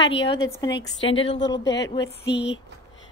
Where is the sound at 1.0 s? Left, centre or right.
Left.